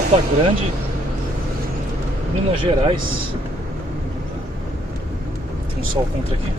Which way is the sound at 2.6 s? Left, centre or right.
Right.